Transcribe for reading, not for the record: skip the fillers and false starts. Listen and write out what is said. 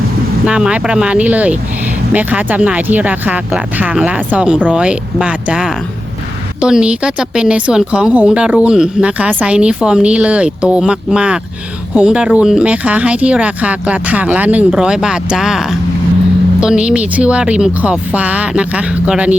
หน้าไม้ประมาณนี้เลย แม่ค้าจำหน่ายที่ราคากระถางละ 200 บาทจ้า ต้นนี้ก็จะเป็นในส่วนของหงส์ดารุณนะคะ ไซส์นี้ฟอร์มนี้เลยโตมากๆ หงส์ดารุณแม่ค้าให้ที่ราคากระถางละ 100 บาทจ้า ต้นนี้มีชื่อว่าริมขอบฟ้านะคะ กรณี